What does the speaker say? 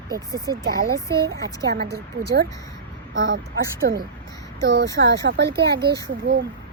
টেক্সাসের ডালাসে আজকে আমাদের পুজোর অষ্টমী। তো সকলকে আগে শুভ